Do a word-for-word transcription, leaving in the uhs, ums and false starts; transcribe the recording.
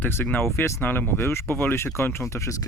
Tych sygnałów jest, no ale mówię, już powoli się kończą te wszystkie.